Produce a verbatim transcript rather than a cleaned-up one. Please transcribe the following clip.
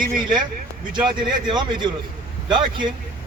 Deyimiyle mücadeleye devam ediyoruz. Lakin